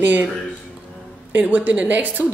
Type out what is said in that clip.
And within the next 2